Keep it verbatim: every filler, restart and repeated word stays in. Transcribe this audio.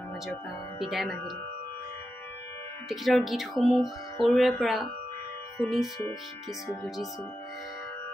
মাজৰ পৰা বিদায় মাগিলে। তেখেতৰ গীতসমূহ সৰুৰে পৰা শুনিছোঁ, শিকিছোঁ, বুজিছোঁ।